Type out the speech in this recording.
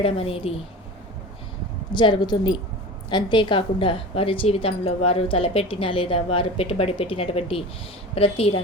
అనేది జరుగుతుంది. అంతేకాకుండా వారి జీవితంలో వారు తలపెట్టిన లేదా వారు పెట్టుబడి పెట్టినటువంటి ప్రతి.